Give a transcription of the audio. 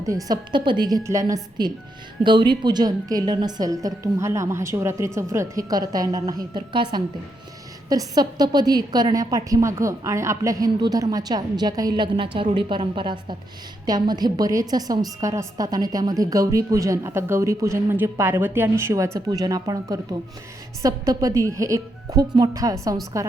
सप्तपदी घेतल्या नसतील, गौरीपूजन केलं नसेल तर तुम्हाला महाशिवरात्रीचं व्रत हे करता येणार नाही. तर का सांगते, तर सप्तपदी करण्यापाठीमागं आणि आपल्या हिंदू धर्माच्या ज्या काही लग्नाच्या रूढी परंपरा असतात त्यामध्ये बरेच संस्कार असतात आणि त्यामध्ये गौरीपूजन, आता गौरीपूजन म्हणजे पार्वती आणि शिवाचं पूजन आपण करतो. सप्तपदी हे एक खूप मोठा संस्कार.